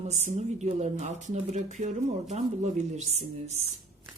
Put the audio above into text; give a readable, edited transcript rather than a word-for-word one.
Videoların altına bırakıyorum. Oradan bulabilirsiniz.